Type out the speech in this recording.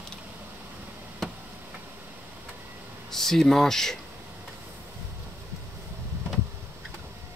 Sea Marsh.